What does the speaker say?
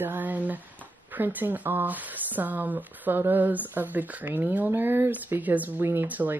Done printing off some photos of the cranial nerves because we need to like